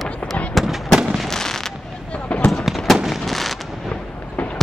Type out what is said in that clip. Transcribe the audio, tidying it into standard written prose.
Respect.